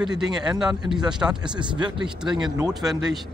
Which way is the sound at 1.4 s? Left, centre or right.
Centre.